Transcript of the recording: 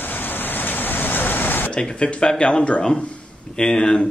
Take a 55-gallon drum and